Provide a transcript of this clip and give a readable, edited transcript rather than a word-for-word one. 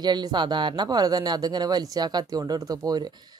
സാധാരണ പോലെ തന്നെ അതിങ്ങനെ വലിച്ച് ആ കത്തി കൊണ്ട് എടുത്ത് പോര്.